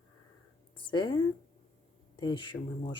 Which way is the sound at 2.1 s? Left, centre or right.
Centre.